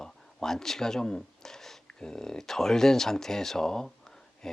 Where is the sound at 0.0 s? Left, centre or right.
Centre.